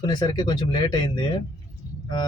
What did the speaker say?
కొనేసరికి కొంచెం లేట్ అయింది.